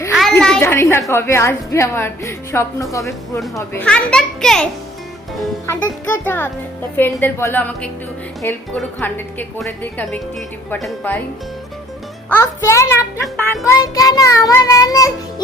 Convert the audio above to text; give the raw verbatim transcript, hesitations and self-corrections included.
কিন্তু জানি না কবে আসবে, আমার স্বপ্ন কবে পূরণ হবে। হান্ড্রেড কে, হান্ড্রেড কে তো হবে। তা ফ্রেন্ডদের বলো আমাকে একটু হেল্প করুক, হান্ড্রেড কে করে দিক, আমি একটু ইউটিউব বাটন পাই। ও ফ্রেন্ড, আপনার পাগল কেন? আমার।